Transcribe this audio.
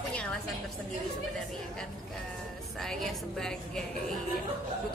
Punya alasan tersendiri sebenarnya kan, saya sebagai